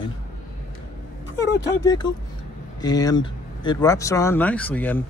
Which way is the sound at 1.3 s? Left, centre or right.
Left.